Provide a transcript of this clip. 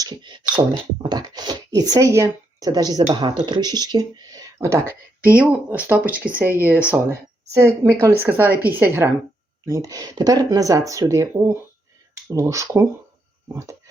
Соли. Отак. І це є, це навіть забагато трошечки. Отак, пів стопочки цієї соли. Це ми коли сказали 50 грам. Знаєте. Тепер назад сюди у ложку. От.